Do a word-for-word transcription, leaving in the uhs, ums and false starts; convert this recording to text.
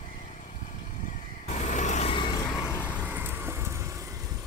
(no speech)